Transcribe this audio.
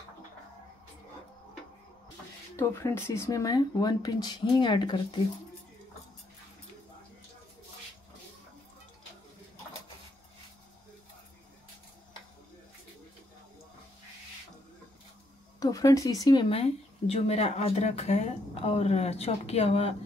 तो फ्रेंड्स, इसमें मैं 1 पिंच हींग ऐड करती हूँ। तो फ्रेंड्स, इसी में मैं जो मेरा अदरक है और चॉप किया हुआ।